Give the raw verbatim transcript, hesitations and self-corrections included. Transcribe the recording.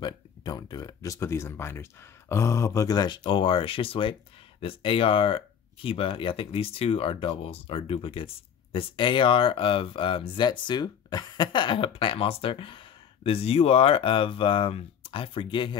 But don't do it. Just put these in binders. Oh, look at that O R Shisui. This A R Kiba. Yeah, I think these two are doubles or duplicates. This A R of um, Zetsu, Plant Monster. This U R of, um, I forget him.